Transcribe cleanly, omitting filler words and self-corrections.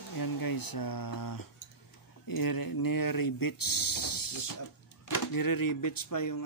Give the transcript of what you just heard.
Yan guys, nire-rivets pa yung